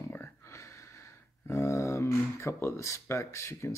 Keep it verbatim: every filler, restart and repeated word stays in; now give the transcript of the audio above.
Somewhere. Um, a couple of the specs you can